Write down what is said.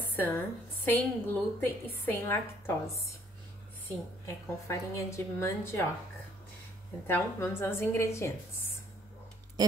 Sem glúten e sem lactose. Sim, é com farinha de mandioca. Então, vamos aos ingredientes.